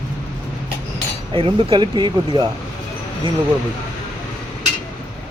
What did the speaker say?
అవి రెండు కలిపి కొద్దిగా దీనిలో కూడా పోయి.